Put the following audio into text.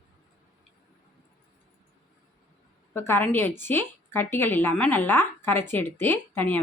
இப்போ கரண்டியை வச்சு கட்டிகள் இல்லாமல் நல்லா கரைச்சி எடுத்து தனியாக.